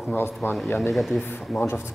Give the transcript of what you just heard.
Hast, waren eher negativ.